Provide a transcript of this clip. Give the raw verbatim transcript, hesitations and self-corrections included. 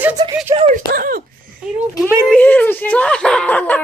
Just took a shower. Stop. I don't You made me hit him. Stop.